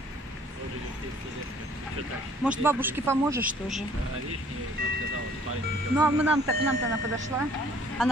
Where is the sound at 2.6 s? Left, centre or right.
Centre.